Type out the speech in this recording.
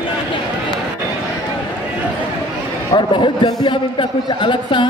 और बहुत जल्दी हम इनका कुछ अलग सा।